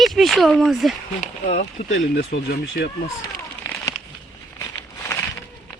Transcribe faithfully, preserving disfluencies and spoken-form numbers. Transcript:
Hiçbir şey olmazdı. Al, tut elinde solucan, bir şey yapmaz.